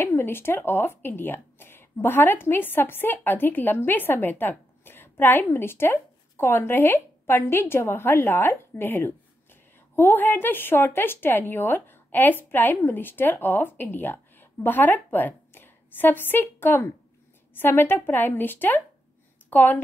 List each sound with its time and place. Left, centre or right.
0.0 s a woman's voice: left